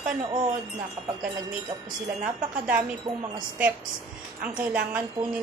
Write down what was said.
Panood na kapag ka nag-makeup po sila, napakadami pong mga steps ang kailangan po nila.